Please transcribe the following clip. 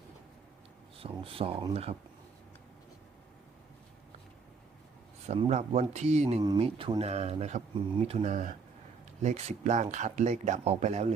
22 นะครับ สำหรับวันที่ 1 มิถุนายนนะครับ1มิถุนา เลข 10 ล่างคัดเลขดับออกไปแล้ว